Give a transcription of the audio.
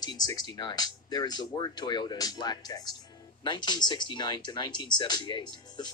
1969, there is the word Toyota in black text. 1969 to 1978, the